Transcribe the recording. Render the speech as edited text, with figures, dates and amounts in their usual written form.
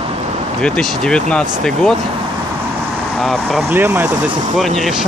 2019 год, а проблема эта до сих пор не решена.